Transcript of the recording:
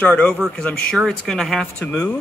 Start over because I'm sure it's gonna have to move.